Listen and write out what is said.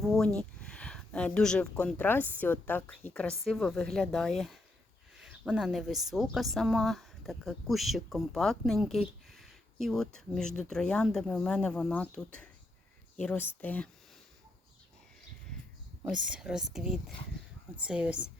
Червоні. Дуже в контрасті, отак і красиво виглядає. Вона невисока сама, така кущик компактненький. І от між трояндами у мене вона тут і росте. Ось розквіт. Оцей ось.